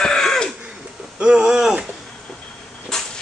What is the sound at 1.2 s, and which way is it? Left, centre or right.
Speech, centre.